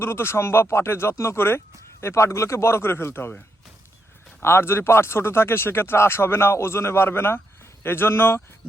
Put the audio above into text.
দ্রুত সম্ভব পাটের যত্ন করে এই পাটগুলোকে বড় করে ফেলতে হবে। আর যদি পাট ছোট থাকে সেক্ষেত্রে আঁশ হবে না, ওজনে বাড়বে না। এই জন্য।